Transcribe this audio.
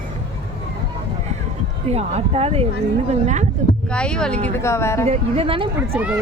ஏய், ஆட்டாத, இன்னும் கொஞ்சம் மேலே தூக்கு. கை வலிக்குதுக்கா வேற. இதை தானே பிடிச்சிருக்க.